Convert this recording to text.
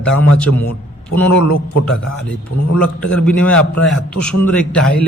দাম আছে মোট 15 লক্ষ টাকা। আর এই 15 লাখ টাকার বিনিময়ে আপনারা এত সুন্দর একটি হাই।